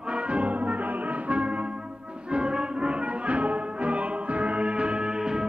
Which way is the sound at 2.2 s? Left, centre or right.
Right.